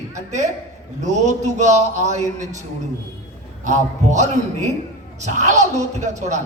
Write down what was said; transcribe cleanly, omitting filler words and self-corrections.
అంటే లోతుగా ఆయన్ని చూడు. ఆ బాలుణ్ణి చాలా లోతుగా చూడాలి.